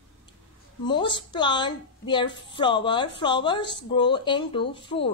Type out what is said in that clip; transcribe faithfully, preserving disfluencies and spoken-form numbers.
Most plants bear flower. Flowers grow into fruit.